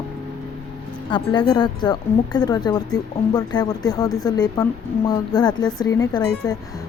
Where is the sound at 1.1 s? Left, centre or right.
Centre.